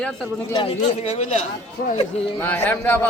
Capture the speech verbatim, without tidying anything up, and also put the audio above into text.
না এমনি আবার।